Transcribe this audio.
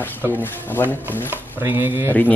Ini apa nih? Ring iki. Ring.